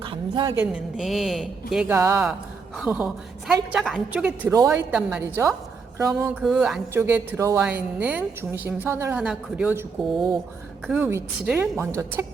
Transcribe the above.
감사하겠는데 얘가 살짝 안쪽에 들어와 있단 말이죠. 그러면 그 안쪽에 들어와 있는 중심선을 하나 그려주고 그 위치를 먼저